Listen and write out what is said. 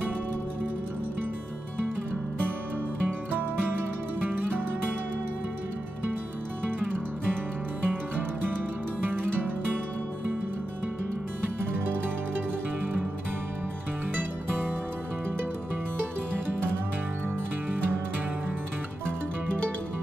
(no speech)